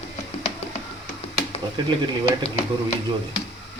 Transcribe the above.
કેટલી કેટલી વાટકી ભરવું એ જોજે.